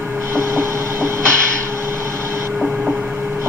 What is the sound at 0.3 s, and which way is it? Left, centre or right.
Vehicle, right.